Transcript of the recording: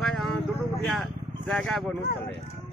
दुलु उठिया जाय्‌का वनु तले।